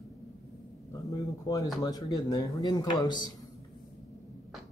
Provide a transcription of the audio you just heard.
Not moving quite as much. We're getting there. We're getting close.